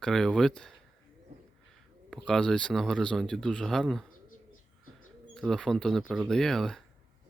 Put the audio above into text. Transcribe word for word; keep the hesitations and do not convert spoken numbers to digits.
Краєвид показується на горизонті. Дуже гарно. Телефон то не передає, але.